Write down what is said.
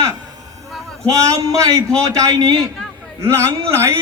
ความไม่พอใจนี้ หลังไหล